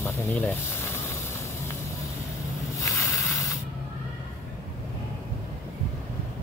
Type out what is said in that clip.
มาทางนี้เลย